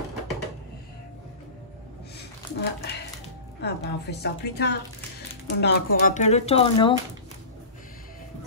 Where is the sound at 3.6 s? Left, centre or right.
Left; by 7.0 s centre.